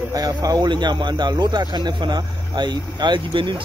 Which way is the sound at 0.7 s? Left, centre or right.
Right.